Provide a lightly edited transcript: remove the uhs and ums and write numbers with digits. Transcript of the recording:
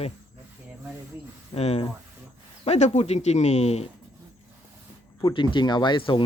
รถแกไม่ได้วิ่ง เออ จอด ไม่ถ้าพูดจริง ๆ นี่ พูดจริง ๆ เอาไว้ส่ง